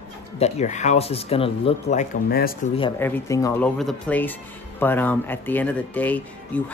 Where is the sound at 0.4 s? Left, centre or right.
Left.